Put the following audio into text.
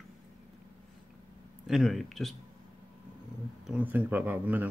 Anyway, just don't want to think about that at the minute.